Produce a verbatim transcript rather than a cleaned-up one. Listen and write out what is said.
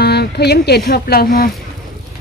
Thôi giống chị thộp lâu ha.